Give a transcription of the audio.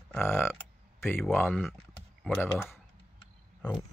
P1, whatever. Oh.